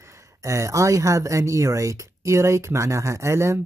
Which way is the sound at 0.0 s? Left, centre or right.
Right.